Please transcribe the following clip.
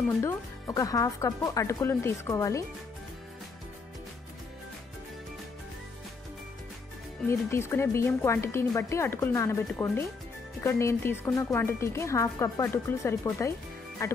ముందు ఒక half cup అటుకులను తీసుకోవాలి. మీరు తీసుకునే బియ్యం క్వాంటిటీని బట్టి అటుకులు నానబెట్టుకోండి. ఇక్కడ నేను తీసుకున్న క్వాంటిటీకి హాఫ్ కప్పు అటుకులు సరిపోతాయి.